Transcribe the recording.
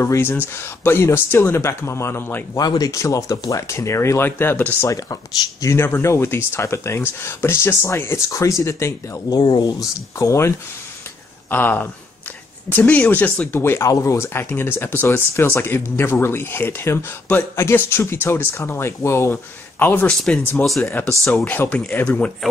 Reasons, but you know, still in the back of my mind, I'm like, why would they kill off the Black Canary like that? But it's like, you never know with these type of things. But it's just like, it's crazy to think that Laurel's gone. To me, it was just like the way Oliver was acting in this episode. It feels like it never really hit him. But I guess truth be told, it's kind of like, well, Oliver spends most of the episode helping everyone